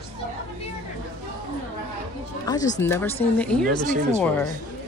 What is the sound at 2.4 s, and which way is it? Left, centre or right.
Speech, centre.